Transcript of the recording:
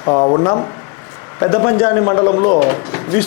ఉన్నాం. పెద్దపంజాణి మండలంలో.